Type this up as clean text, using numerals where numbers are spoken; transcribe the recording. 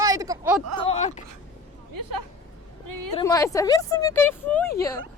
І така отак. Міша, привіт. Тримайся, він собі кайфує.